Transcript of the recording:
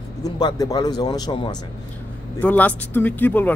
এগুন বাদ দে, ভালো হয়ে যাও, অনেক সময় আছে। তো লাস্ট তুমি কি বলবা?